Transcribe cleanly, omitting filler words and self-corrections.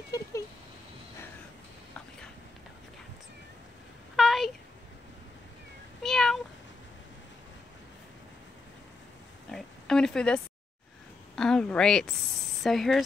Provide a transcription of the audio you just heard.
Kitty, kitty. Oh my god, I love cats. Hi. Meow. All right, I'm gonna food this. All right, so here's